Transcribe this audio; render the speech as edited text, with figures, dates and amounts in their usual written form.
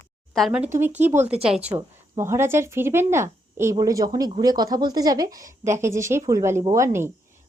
তার মানে তুমি কি বলতে চাইছো, মহারাজ আর ফিরবেন না? এই বলে যখনই ঘুরে কথা বলতে যাবে, দেখে যে সেই ফুলবালি বউ আর নেই।